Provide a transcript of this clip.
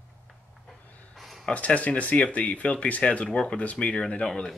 I was testing to see if the Fieldpiece heads would work with this meter, and they don't really